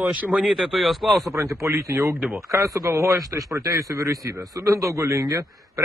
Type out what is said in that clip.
O Šimonytė, tu jos klaus, supranti, politinio ugdymo. Ką sugalvojo šita išprotėjusi vyriausybė? Su Mindaugu Linge.